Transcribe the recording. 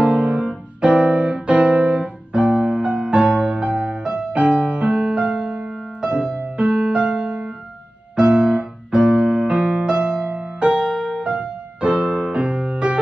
(no speech)